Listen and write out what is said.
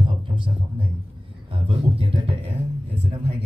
Hợp trong sản phẩm này với một chàng trai trẻ sinh năm.